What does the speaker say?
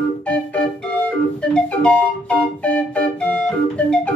(no speech)